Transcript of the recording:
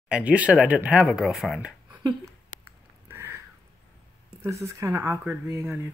And you said I didn't have a girlfriend. This is kind of awkward being on your